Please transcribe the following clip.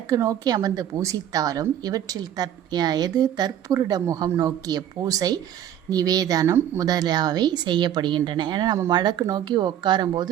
நோக்கி அமர்ந்து பூசித்தாலும் இவற்றில் எது தற்புருட முகம் நோக்கிய பூசை நிவேதனம் முதலாவை செய்யப்படுகின்றன. ஏன்னா நம்ம வடக்கு நோக்கி உட்காரும்போது.